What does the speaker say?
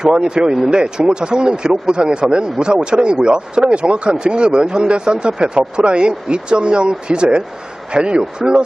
교환이 되어 있는데 중고차 성능 기록부상에서는 무사고 차량이고요. 차량의 정확한 등급은 현대 싼타페 더 프라임 2.0 디젤 밸류 플러스.